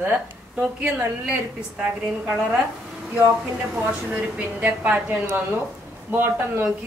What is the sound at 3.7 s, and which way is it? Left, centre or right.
A woman's voice, centre.